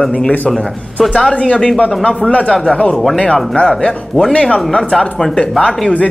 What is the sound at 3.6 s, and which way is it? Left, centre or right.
Speech, centre.